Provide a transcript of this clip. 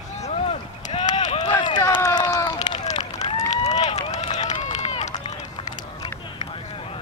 Let's go!